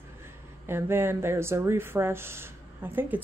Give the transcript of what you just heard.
And then there's a refresh, I think it's